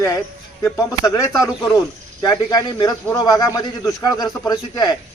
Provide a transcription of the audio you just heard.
आहेत ते पंप सगळे चालू करून त्या ठिकाणी मिरज पूर्व भागामध्ये जी दुष्काळग्रस्त परिस्थिती आहे.